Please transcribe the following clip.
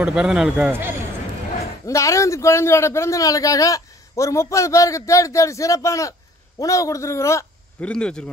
பிறந்த நாளுக்கா? இந்த அரவிந்த் குழந்தையோட பிறந்த நாளுக்காக ஒரு 30 பேருக்கு தேடி தேடி சிறப்பான உணவு கொடுத்துருக்குறோம். விருந்து வச்சிருக்கோம்.